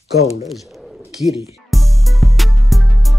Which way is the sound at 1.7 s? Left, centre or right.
Centre.